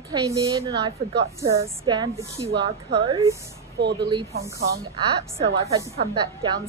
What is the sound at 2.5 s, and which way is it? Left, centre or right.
Speech, right.